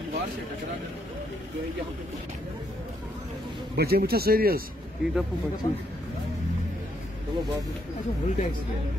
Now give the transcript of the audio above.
दीवार से टकरा कर जो है यहाँ पे। बचे मुझे सारी। बच्चे।